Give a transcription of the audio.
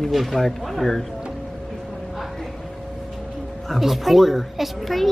You look like you're a reporter. It's pretty.